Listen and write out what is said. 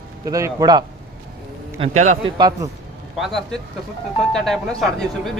त्याचा एक पुडा आणि त्यात असते पाचच. पाच असते. तसं तसं त्या टाईपला 350 रुपये.